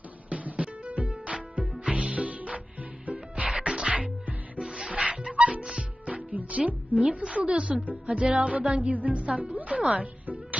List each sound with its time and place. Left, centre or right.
0.3 s music: right
1.6 s music: centre
1.9 s music: right
3.9 s music: right
4.6 s music: centre
6.3 s music: right
7.3 s speech: right
7.9 s music: right